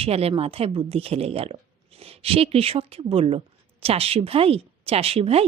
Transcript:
শিয়ালের মাথায় বুদ্ধি খেলে গেল। সে কৃষককে বলল, চাষি ভাই, চাষি ভাই।